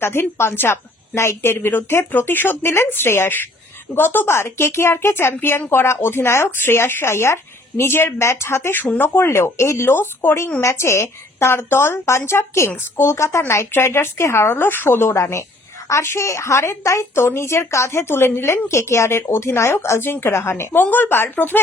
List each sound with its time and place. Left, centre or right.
0.0 s a woman's voice: left
20.8 s speech: left